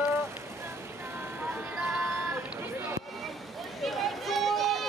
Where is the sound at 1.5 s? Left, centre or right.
Right.